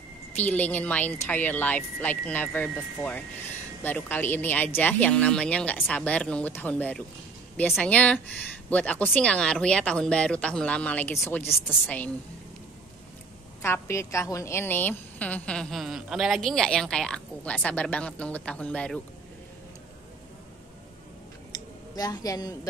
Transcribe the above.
Feeling in my entire life like never before. Baru kali ini aja yang namanya nggak sabar nunggu tahun baru. Biasanya buat aku sih nggak ngaruh ya tahun baru, tahun lama, like it's all just the same. Tapi tahun ini ada lagi nggak yang kayak aku nggak sabar banget nunggu tahun baru? Ya, dan.